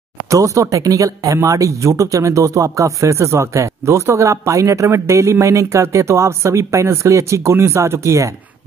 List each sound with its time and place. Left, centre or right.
0.3 s speech: right